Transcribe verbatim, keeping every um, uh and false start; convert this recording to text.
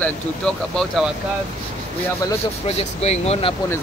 And to talk about our cars. We have a lot of projects going on hapo.